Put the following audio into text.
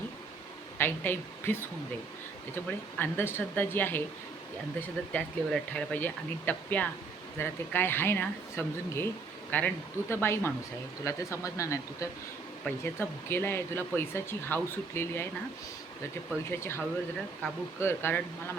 Time time फिस होऊन जाईल. त्याच्यामुळे अंधश्रद्धा जी आहे ती अंधश्रद्धा त्याच लेवलला ठेवायला पाहिजे. आणि टप्प्या जरा ते काय आहे ना समजून घे, कारण तू तर बाई माणूस आहे, तुला ते समजणार नाही. तू तर पैशाचा भुकेला आहे, तुला पैशाची हाव सुटलेली आहे ना, तर त्या पैशाच्या हावेवर जरा काबू कर. कारण मला.